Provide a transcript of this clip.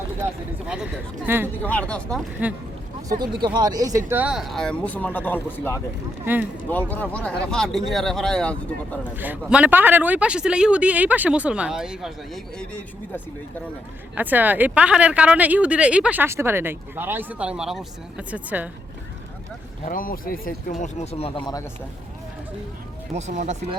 চতুর্দিকে পাহাড় দেওয়াস না, চতুর্দিকে পাহাড়, এই সাইডটা মুসলমানরা দখল করছিল আগে। দখল করার পরে হেরা পাহাড় ডিঙ্গে আর ফারায় যুদ্ধ করতে পারে না। মানে পাহাড়ের ওই পাশে ছিল ইহুদি, এই পাশে মুসলমান। এই পাশে এই এই সুবিধা ছিল এই কারণে। আচ্ছা, এই পাহাড়ের কারণে ইহুদিরা এই পাশে আসতে পারে নাই। যারা আইছে তারাই মারা পড়ছে। আচ্ছা আচ্ছা। হেরাও মরছে, এই সাইডকে মুসলমানরা মারা গেছে। মুসলমানরা ছিল।